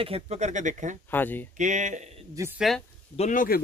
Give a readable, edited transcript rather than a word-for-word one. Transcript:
खेत पे करके देखें। हाँ जी। कि जिससे दोनों के।